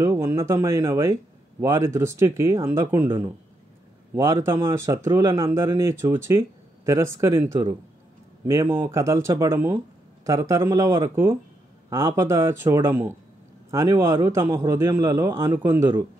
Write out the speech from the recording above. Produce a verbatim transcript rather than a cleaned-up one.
ఉన్నతమైనవై వారి దృష్టికి అందకుండును. వారు తమ శత్రువులనందరినీ చూచి తిరస్కరింతురు. మేము కదల్చబడము, తరతరముల వరకు ఆపద చూడము అని వారు తమ హృదయములలో అనుకొందురు.